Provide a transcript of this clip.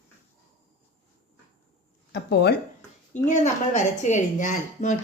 അപ്പോൾ ഇങ്ങനെ നമ്മൾ വരച്ചു കഴിഞ്ഞാൽ നോക്കി.